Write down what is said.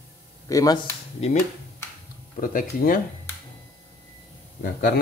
Oke Mas, limit proteksinya. Nah, karena